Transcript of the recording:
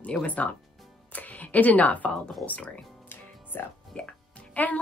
It did not follow the whole story. So yeah. And